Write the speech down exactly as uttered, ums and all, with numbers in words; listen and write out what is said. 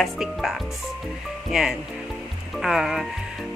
Plastic box. Yan. Uh,